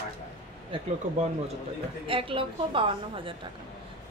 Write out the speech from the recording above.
1,52,000 টাকা। 1,52,000 টাকা।